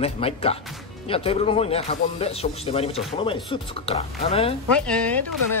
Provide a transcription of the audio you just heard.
ね、まあいっか。じゃあテーブルの方にね、運んで食してまいりましょう。その前にスープ作っから。あね。はい、ということでね、